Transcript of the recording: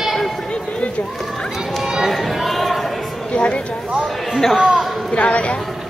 Your dress. Do you have your dress? No. You don't have it yet?